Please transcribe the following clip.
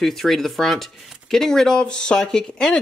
2, 3 to the front, getting rid of Psychic Energy.